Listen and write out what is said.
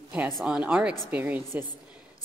Pass on our experiences.